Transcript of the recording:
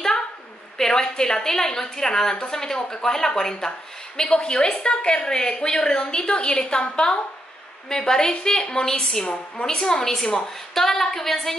Pero es tela tela y no estira nada, entonces me tengo que coger la 40. Me he cogido esta, que es cuello redondito y el estampado me parece monísimo, monísimo, monísimo. Todas las que os voy a enseñar.